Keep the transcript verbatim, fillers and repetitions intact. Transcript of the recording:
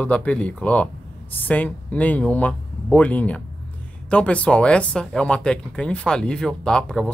Da película, ó, sem nenhuma bolinha. Então, pessoal, essa é uma técnica infalível, tá? Para você.